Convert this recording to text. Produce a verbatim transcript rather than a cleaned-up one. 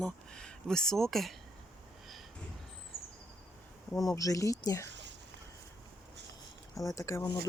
Високе, воно вже літнє, але таке воно.